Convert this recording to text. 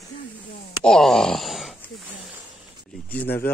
Oh. Il est 19h.